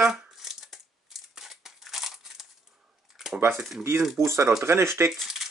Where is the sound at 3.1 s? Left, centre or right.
Centre.